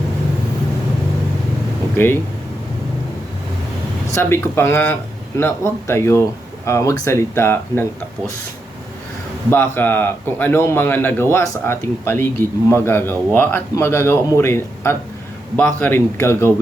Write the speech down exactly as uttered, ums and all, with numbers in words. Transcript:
Okay? Sabi ko pa nga na huwag tayo uh, magsalita ng tapos. Baka kung anong mga nagawa sa ating paligid, magagawa at magagawa mo rin at baka rin gagawin.